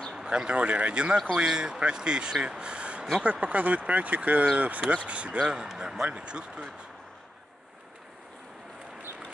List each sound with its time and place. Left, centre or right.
0.1 s speech: centre
1.3 s speech: centre
5.7 s speech: centre